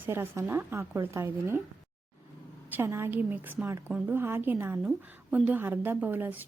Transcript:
ರಸನ ಹಾಕ್ಕೊಳ್ತಾ ಇದ್ದೀನಿ. ಚೆನ್ನಾಗಿ ಮಿಕ್ಸ್ ಮಾಡಿಕೊಂಡು ಹಾಗೆ ನಾನು ಒಂದು ಅರ್ಧ ಬೌಲಷ್ಟು.